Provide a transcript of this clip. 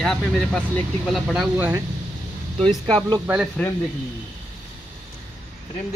यहाँ पे मेरे पास इलेक्ट्रिक वाला पड़ा हुआ है, तो इसका आप लोग पहले फ्रेम देख लीजिए। फ्रेम।